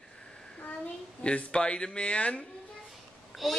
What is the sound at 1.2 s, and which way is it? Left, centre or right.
Speech, left.